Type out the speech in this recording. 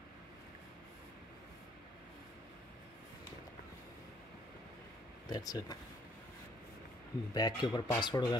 That's it. Back के ऊपर password वगैरह।